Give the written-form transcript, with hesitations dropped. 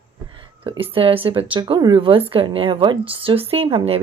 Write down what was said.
तो इस तरह से बच्चों को रिवर्स करने हैं वर्ड जो सेम हमने।